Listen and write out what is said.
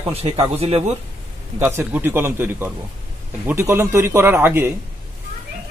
এখন সেই কাগজি লেবুর গাছের গুটি কলম তৈরি করব। গুটি কলম তৈরি করার আগে